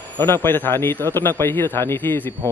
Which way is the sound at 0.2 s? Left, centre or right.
Left.